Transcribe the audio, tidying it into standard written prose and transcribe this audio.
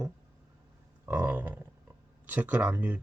채권 압류.